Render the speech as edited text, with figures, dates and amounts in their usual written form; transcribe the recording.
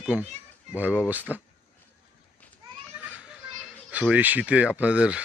এরকম ভয়াবহ অবস্থা। সো এই শীতে আপনাদের।